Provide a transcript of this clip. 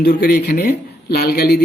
সুন্দর করে এখানে লাল কালি।